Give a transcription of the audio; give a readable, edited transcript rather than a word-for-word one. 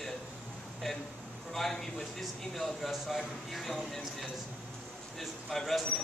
And providing me with his email address so I could email him my resume.